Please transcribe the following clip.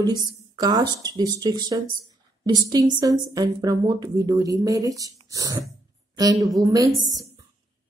Abolish caste distinctions and promote widow remarriage and women's.